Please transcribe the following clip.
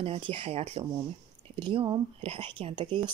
قناتي حياة الأمومة. اليوم رح أحكي عن تكيس.